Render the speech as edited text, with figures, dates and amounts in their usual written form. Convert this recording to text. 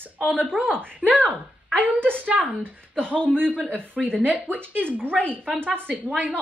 On a bra. Now, I understand the whole movement of free the nip, which is great, fantastic, why not?